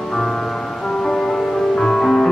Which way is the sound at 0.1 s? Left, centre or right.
Centre.